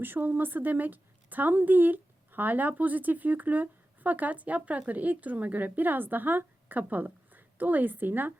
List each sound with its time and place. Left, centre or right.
0.0 s a woman's voice: right